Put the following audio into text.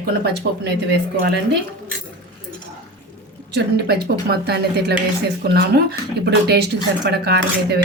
కొన్ని పచ్చిపప్పును అయితే వేసుకోవాలండి. చూడండి, పచ్చిపప్పు మొత్తాన్ని అయితే ఇట్లా వేసేసుకున్నాము. ఇప్పుడు టేస్ట్కి సరిపడా కారం అయితే.